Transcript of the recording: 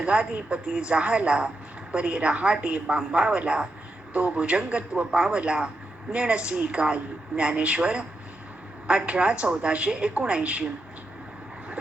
जगाधिपती जाहला, परी रहाटे बांबावला, तो भुजंगत्व पावला नेणसी काई. ज्ञानेश्वर 18 1479.